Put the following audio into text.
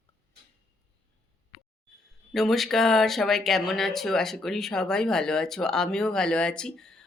নমস্কার, সবাই কেমন আছো? আশা করি সবাই ভালো আছো। আমিও ভালো আছি।